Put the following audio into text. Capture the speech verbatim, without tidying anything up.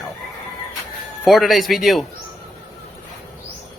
For today's video,